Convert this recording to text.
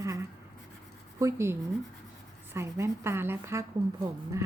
นะคะ ผู้หญิง ใส่แว่นตาและผ้าคลุมผมนะคะ